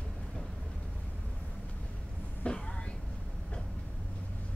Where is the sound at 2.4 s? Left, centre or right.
Left.